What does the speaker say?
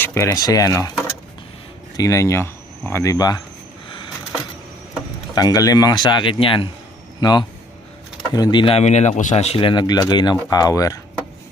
Experience yan, no? Tingnan nyo. O, diba? Tanggal na yung mga sakit niyan, no? Pero hindi namin alam kung saan sila naglagay ng power.